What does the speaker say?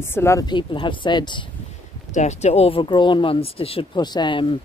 A lot of people have said that the overgrown ones, they should put